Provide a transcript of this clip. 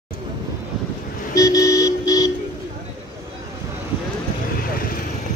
(no speech)